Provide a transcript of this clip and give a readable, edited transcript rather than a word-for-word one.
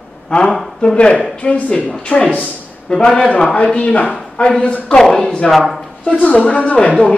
啊，对不对？Transit 嘛，trans，尾巴加什么？id 嘛，id 就是 go 的意思啊。所以字首字根字尾很重。